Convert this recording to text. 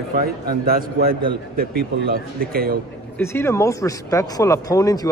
Fight, and that's why the people love the KO. Is he the most respectful opponent you